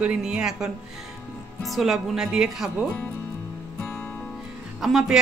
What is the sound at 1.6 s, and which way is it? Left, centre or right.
Speech, centre.